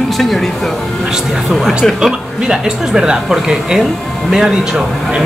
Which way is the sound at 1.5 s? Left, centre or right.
Centre.